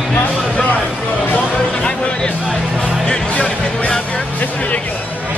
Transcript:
I have no idea. Dude, you see how many people we have here? It's ridiculous.